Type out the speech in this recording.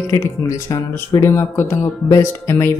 देख रहे technical channel. इस वीडियो में आपको बताऊंगा बेस्ट MI।